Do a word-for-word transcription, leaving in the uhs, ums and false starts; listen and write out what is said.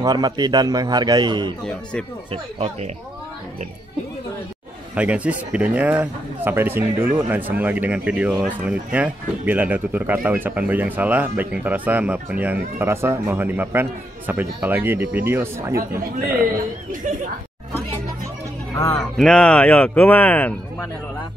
Menghormati dan menghargai. Ya, sip. Sip. Oke. Jadi. Hai guys, videonya sampai di sini dulu. Nanti sambung lagi dengan video selanjutnya. Bila ada tutur kata ucapan baik yang salah, baik yang terasa maupun yang terasa, mohon dimaafkan. Sampai jumpa lagi di video selanjutnya. Ah. Nah, yo kuman. Kuman ya lah.